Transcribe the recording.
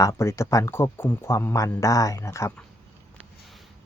ผลิตภัณฑ์ควบคุมความมันได้นะครับ